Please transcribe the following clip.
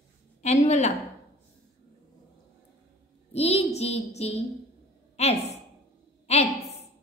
Envelope. EGGS, eggs.